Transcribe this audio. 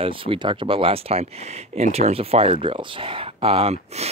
As we talked about last time in terms of fire drills.